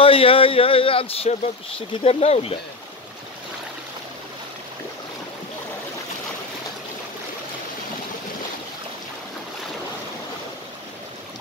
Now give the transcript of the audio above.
هاي هاي هاي على الشباب الشي كي دار لها ولا؟